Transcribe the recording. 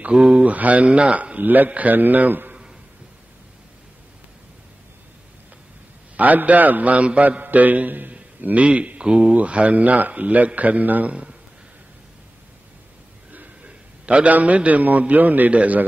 ဂူဟနလက္ခဏံ အတ္တသမ္ပတ္တိနိဂူဟနလက္ခဏံ။ ဒေါက်တာမင်းတင်မောင်ပြောနေတဲ့စ